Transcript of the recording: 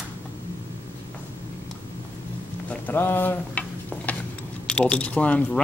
Ta-da! Voltage climbs.